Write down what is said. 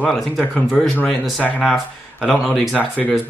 Well. I think their conversion rate in the second half, I don't know the exact figures, but